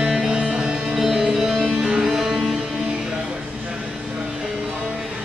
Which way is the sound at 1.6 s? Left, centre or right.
Right.